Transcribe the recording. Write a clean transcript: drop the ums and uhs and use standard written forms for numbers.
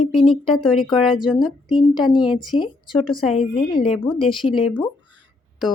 পিনিকটা তৈরি করার জন্য তিনটা নিয়েছি ছোট সাইজের লেবু, দেশি লেবু। তো।